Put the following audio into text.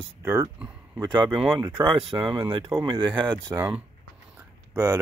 Dirt, which I've been wanting to try some, and they told me they had some, but